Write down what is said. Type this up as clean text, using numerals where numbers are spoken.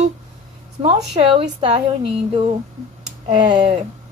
Small Shell está reunindo.